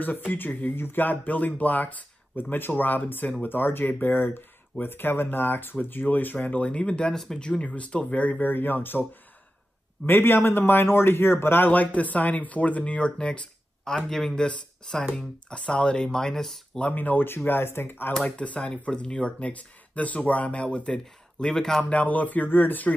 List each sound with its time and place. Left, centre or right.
0.0 s speech: left
0.7 s speech: left
1.0 s speech: left
6.3 s speech: left
10.0 s speech: left
11.7 s speech: left
13.8 s speech: centre
16.9 s speech: left
17.5 s speech: left
18.2 s speech: left
21.9 s speech: left